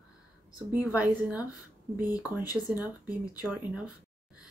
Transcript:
So be wise enough, be conscious enough, be mature enough.